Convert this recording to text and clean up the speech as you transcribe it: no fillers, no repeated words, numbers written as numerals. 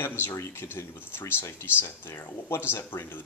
At Missouri, you continued with the three safety set there. What does that bring to the